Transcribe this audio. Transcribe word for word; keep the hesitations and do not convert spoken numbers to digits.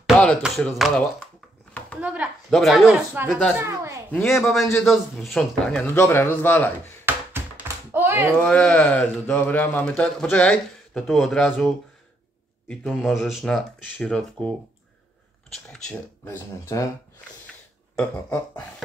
Ale to się rozwalało. Dobra. Dobra, już, wydasz. Całe. Nie, bo będzie do sprzątania. No dobra, rozwalaj. O Jezu. O Jezu, dobra, mamy to. Poczekaj, to tu od razu i tu możesz na środku. Poczekajcie, wezmę ten. O, o, o.